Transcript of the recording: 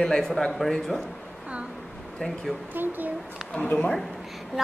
লাইফত আগবাঢ়ি যোৱা। অঁ। Thank you. Thank you. তোমাৰ?